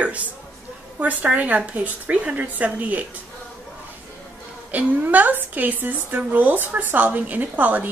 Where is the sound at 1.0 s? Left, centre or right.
Right.